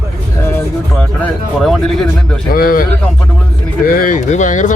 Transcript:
എനിക്ക് ടൊയോട്ടയുടെ കുറെ വണ്ടിയിലേക്ക് ഇരുന്നുണ്ട്, പക്ഷേ ഒരു കംഫർട്ടബിൾ എനിക്ക്. ഇത് ഭയങ്കര.